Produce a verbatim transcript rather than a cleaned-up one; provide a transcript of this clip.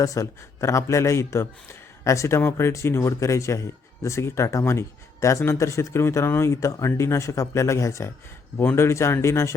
असेल तर आपल्याला इथं ॲसिटामाप्राईडची निवड करायची आहे, जसं की टाटा माणिक. त्याचनंतर शेतकरी मित्रांनो, इथं अंडीनाशक आपल्याला घ्यायचं आहे. बोंडअळीचा अंडीनाशक.